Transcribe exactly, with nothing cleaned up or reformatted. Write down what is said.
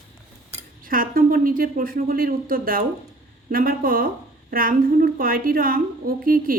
সাত নম্বর, নিচের প্রশ্নগুলির উত্তর দাও। নাম্বার ক, রামধনুর কয়টি রং ও কী কী?